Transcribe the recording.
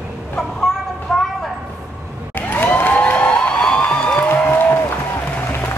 From harm and violence.